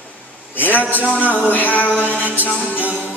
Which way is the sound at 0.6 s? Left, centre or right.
Left.